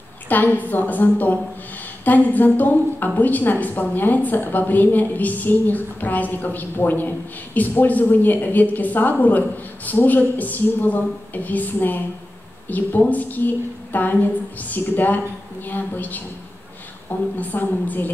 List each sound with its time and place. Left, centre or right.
0.3 s a woman's voice: left
17.4 s a woman's voice: left